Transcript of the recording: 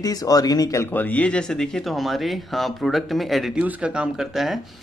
It is organic alcohol. ये जैसे देखिए तो हमारे प्रोडक्ट में एडिटिव्स का काम करता है।